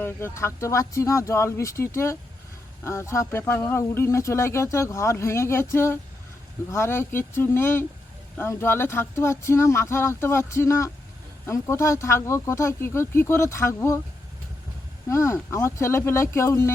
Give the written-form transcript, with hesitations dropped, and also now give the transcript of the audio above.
থাকতে পারছি না জল বৃষ্টিতে। সব পেপার ফেপার উড়িয়ে নিয়ে চলে গেছে, ঘর ভেঙে গেছে, ঘরে কিচ্ছু নেই। আমি জলে থাকতে পারছি না, মাথা রাখতে পারছি না। আমি কোথায় থাকবো, কোথায় কী করে থাকবো? হ্যাঁ, আমার ছেলে পেলে কেউ নেই।